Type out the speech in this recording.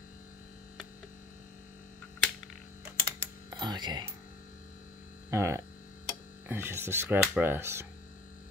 Okay. Alright. It's just a scrap brass.